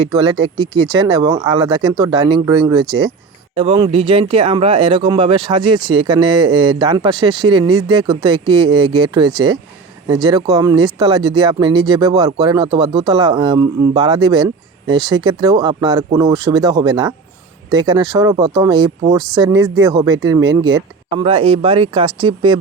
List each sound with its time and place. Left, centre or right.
0.1 s speech: centre